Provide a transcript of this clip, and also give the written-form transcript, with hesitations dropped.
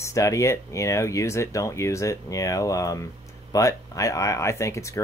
Study it, you know, use it, don't use it, you know, but I think it's great.